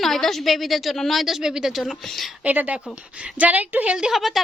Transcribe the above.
9-10 বেবিদের জন্য, 9-10 বেবিদের জন্য। এটা দেখো, যারা একটু হেলদি হবে।